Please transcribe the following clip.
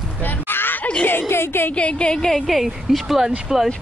Quem? Explana, explana.